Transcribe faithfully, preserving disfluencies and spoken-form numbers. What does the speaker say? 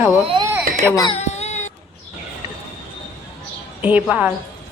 हवं तेव्हा. हे पहा.